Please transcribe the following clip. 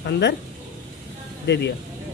अंदर दे दिया।